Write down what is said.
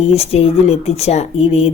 ഈ സ്റ്റേജിലെത്തിച്ച ഈ വേദി.